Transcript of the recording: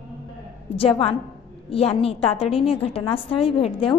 जवान यांनी तातडीने घटनास्थळी भेट देऊन.